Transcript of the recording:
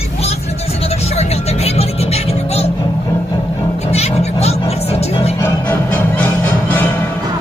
Positive there's another shark out there. Hey, buddy, get back in your boat. Get back in your boat. What is he doing?